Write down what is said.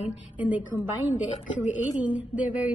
And they combined it, creating their very